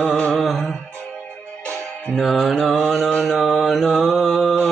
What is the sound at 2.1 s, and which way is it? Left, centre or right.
Music, centre.